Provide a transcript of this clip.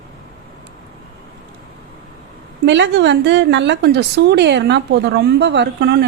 மிளகு வந்து நல்லா கொஞ்சம் சூடு ஏறினா போதும், ரொம்ப வறுக்கணும்னு.